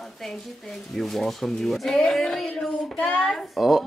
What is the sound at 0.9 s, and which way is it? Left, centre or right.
Speech, centre.